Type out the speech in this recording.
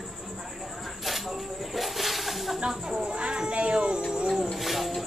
ដោះគោអាដេវ។